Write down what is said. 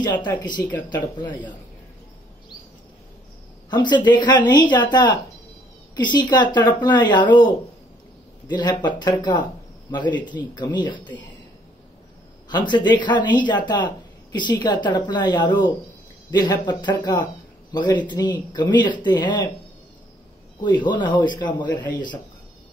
जाता किसी का तड़पना यारो, हमसे देखा नहीं जाता किसी का तड़पना यारो, दिल है पत्थर का मगर इतनी कमी रखते हैं। हमसे देखा नहीं जाता किसी का तड़पना यारो, दिल है पत्थर का मगर इतनी कमी रखते हैं। कोई हो ना हो इसका मगर है ये सबका।